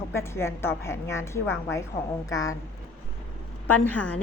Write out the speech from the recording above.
บกระเทือนต่อแผนงานที่วางไว้ขององค์การ ปัญหา